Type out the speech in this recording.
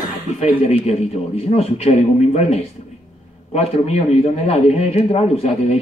A difendere i territori, se no succede come in Valnestore. 4 milioni di tonnellate di cenere centrale usate dai